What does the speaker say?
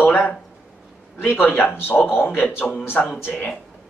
咧，呢個人所講嘅眾生者。